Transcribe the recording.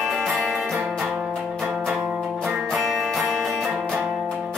(no speech)